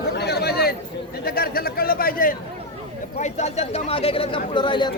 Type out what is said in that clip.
पाहिजे, त्यांच्या घरच्याला कळलं पाहिजे, पाय चालतात का मागे गेल्यात का पुढे राहिल्यात.